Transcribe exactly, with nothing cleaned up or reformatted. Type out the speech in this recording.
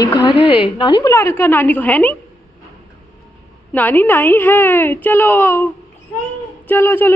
कहाँ है नानी? बुला रहे हो क्या? नानी तो है नहीं, नानी नहीं है। चलो चलो चलो।